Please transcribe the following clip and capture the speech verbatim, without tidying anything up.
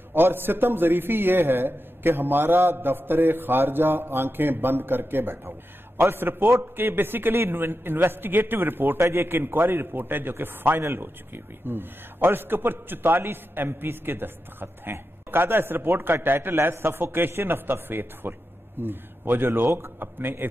और सितम जरीफी ये है कि हमारा दफ्तर खारजा आंखें बंद करके बैठा हुआ। और इस रिपोर्ट के basically investigative report है, ये एक इंक्वायरी रिपोर्ट है जो कि फाइनल हो चुकी हुई और इसके ऊपर चौतालीस एमपीज के दस्तखत हैं। बाकायदा इस रिपोर्ट का टाइटल है suffocation of the faithful. वो जो लोग अपने।